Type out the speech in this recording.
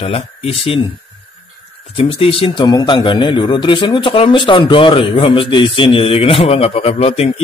adalah isin. Jadi mesti isin domong tanggane lho. Terus ku cekel standar ya, mesti isin ya. Jadi kenapa nggak pakai floating?